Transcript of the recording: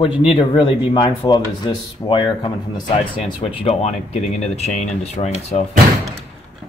What you need to really be mindful of is this wire coming from the side stand switch. You don't want it getting into the chain and destroying itself.